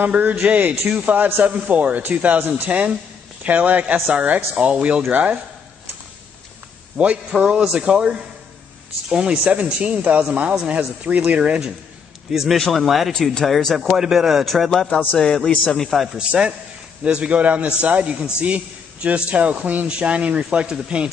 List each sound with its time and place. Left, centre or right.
0.1 s a man's voice: right
7.0 s a man's voice: right
12.3 s a man's voice: centre
13.1 s speech: centre
13.8 s a man's voice: centre
16.2 s a man's voice: centre